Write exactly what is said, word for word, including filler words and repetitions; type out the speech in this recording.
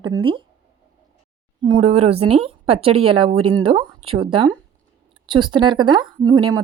ఉంటుంది. మూడవ రోజుని పచ్చడి ఎలా ఊరిందో చూద్దాం. చూస్తున్నారు కదా, నూనె.